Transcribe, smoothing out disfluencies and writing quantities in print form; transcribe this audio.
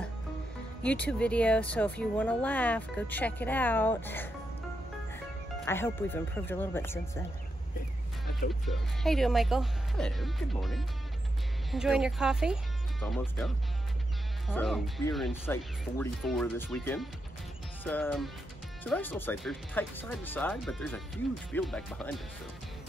YouTube video, so if you want to laugh, go check it out. I hope we've improved a little bit since then. I hope so. How you doing, Michael? Hello, good morning. Enjoying your coffee? It's almost done. Oh. So we are in site 44 this weekend. It's a nice little site. They're tight side to side, but there's a huge field back behind us, so.